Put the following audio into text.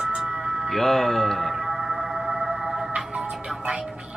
Yeah. I know you don't like me.